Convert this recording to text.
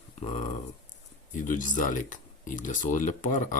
йдуть в залік і для соло, для пар.